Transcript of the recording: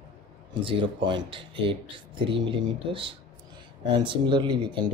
0.83 millimeters. And similarly we can